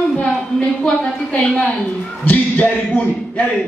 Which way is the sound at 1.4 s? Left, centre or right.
Left.